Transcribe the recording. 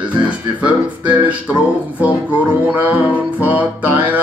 Es ist die fünfte Strophe vom Corona und von deiner.